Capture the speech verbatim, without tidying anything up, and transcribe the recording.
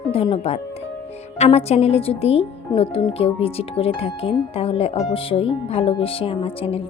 ধন্যবাদ। আমার চ্যানেলে যদি নতুন কেউ ভিজিট করে থাকেন, তাহলে অবশ্যই ভালোবেসে আমার চ্যানেল।